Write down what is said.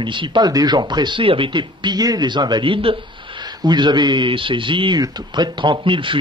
Municipal, des gens pressés avaient été piller les Invalides, où ils avaient saisi près de 30 000 fusils.